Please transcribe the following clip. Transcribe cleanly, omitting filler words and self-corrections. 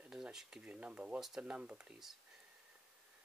It doesn't actually give you a number. What's the number, please?